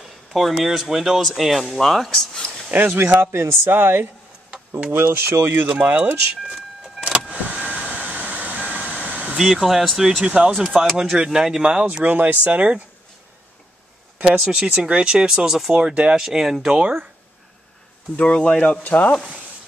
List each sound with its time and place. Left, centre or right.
0.3 s speech: centre
2.3 s a sound: centre
2.9 s speech: right
7.2 s vehicle: right
9.4 s speech: centre
10.2 s speech: right
11.1 s speech: centre
14.4 s speech: centre
15.2 s speech: centre
15.7 s speech: right
16.2 s speech: centre
16.8 s speech: right
18.1 s speech: left
18.8 s speech: left